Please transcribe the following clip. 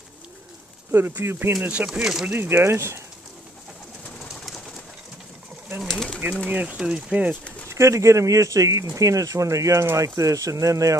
Put a few peanuts up here for these guys. And get them used to these peanuts. It's good to get them used to eating peanuts when they're young like this, and then they'll